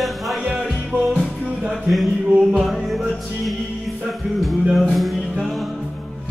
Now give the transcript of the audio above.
流行り文句だけにお前は小さくうなずいた。